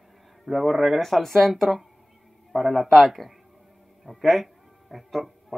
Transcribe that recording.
Luego regresa al centro para el ataque. ¿Ok? Esto.